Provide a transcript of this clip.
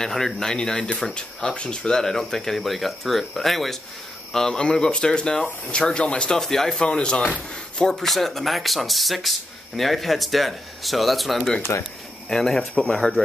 999 different options for that. I don't think anybody got through it. But anyways, I'm going to go upstairs now and charge all my stuff. The iPhone is on 4%, the Mac's on 6%, and the iPad's dead. So that's what I'm doing tonight. And I have to put my hard drive.